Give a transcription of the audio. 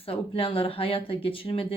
O planları hayata geçirmedi.